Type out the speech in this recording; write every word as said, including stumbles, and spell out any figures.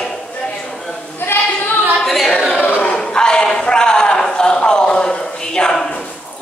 Good afternoon. Good afternoon. I am proud of all the young.